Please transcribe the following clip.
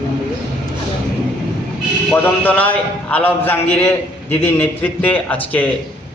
কদমতলায় আলব জাহাঙ্গীরের দিদির নেতৃত্বে আজকে।